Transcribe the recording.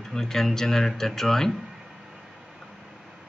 We can generate the drawing.